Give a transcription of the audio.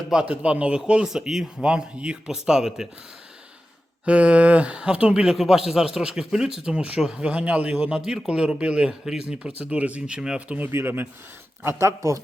Придбати два нових колеса і вам їх поставити. Автомобіль, як ви бачите, зараз трошки в пилюці, тому що виганяли його на двір, коли робили різні процедури з іншими автомобілями. А так по